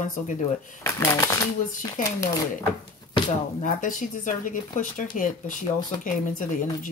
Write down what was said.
And so can do it. No, she came there with it. So not that she deserved to get pushed or hit, but she also came into the energy.